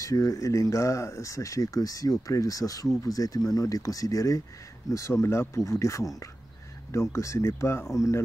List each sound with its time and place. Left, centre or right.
0.0 s speech: left